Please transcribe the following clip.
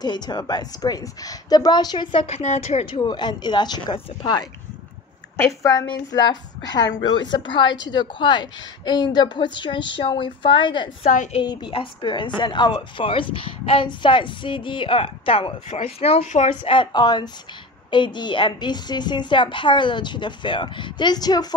By springs. The brushes are connected to an electrical supply. If Fleming's left-hand rule is applied to the coil in the position shown, we find that side AB experiences an outward force and side CD a downward force. No force acts on AD and BC since they are parallel to the field. These two